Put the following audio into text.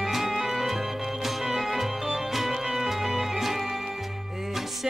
Ese.